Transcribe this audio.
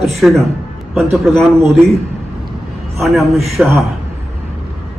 दृष्टीनं पंतप्रधान मोदी आणि अमित शहा.